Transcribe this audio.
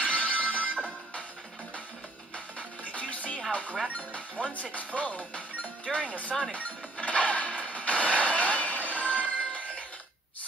Did you see how once it's full, during a sonic...